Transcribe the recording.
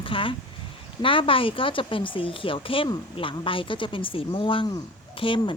คะ หน้าใบก็จะเป็นสีเขียวเข้ม หลังใบก็จะเป็นสีม่วงเข้มเหมือน